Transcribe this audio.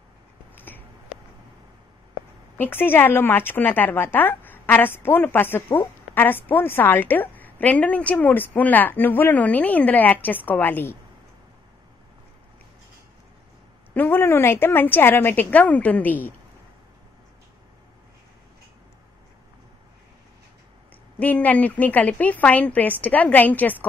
Mixie జార్లో మార్చుకున్న తర్వాత అర స్పూన్ పసుపు, అర స్పూన్ సాల్ట్, 2 నుంచి 3 స్పూన్ల నువ్వుల నూనెని ఇందులో యాడ్ చేసుకోవాలి. నువ్వుల నూనె అయితే మంచి అరోమేటిక్గా ఉంటుంది. దీన్ని అన్నిటినీ కలిపి ఫైన్ పేస్ట్గా గ్రైండ్ చేసుకోవాలి.